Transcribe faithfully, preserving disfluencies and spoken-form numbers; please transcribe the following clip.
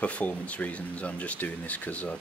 Performance reasons. I'm just doing this 'cause I